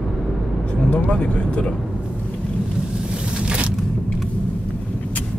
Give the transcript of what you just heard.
성당 가니까 있더라.